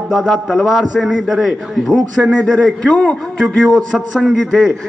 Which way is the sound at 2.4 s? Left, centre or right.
Centre.